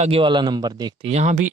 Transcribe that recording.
आगे वाला नंबर देखते हैं, यहाँ भी।